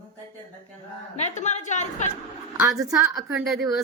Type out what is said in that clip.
नाही, तुम्हाला ज्वारीच पाहिजे. आजचा अखंड दिवस.